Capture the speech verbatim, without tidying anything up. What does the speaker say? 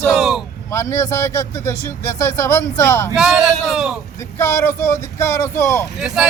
माननीय सहाय्यक आयुक्त देशी- देसाई साहेबांचा धिक्कार असो, धिक्कार असो. देसाई.